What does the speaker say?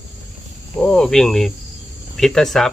โอ้วิ่งนี่พิษสาม